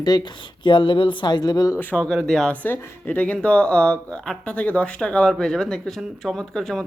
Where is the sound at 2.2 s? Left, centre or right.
Centre.